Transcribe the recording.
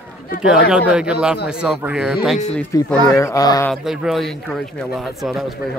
Okay, I got a bit of good laugh myself right here. Thanks to these people here. They really encouraged me a lot, so that was very helpful.